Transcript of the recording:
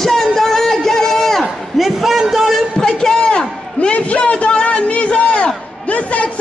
Jeunes dans la galère, les femmes dans le précaire, les vieux dans la misère. De cette